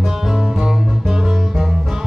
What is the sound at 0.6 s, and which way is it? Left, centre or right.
Music, centre.